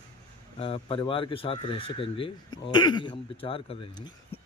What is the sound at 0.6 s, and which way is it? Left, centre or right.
Speech, centre.